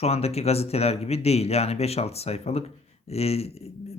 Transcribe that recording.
Şu andaki gazeteler gibi değil. Yani 5-6 sayfalık.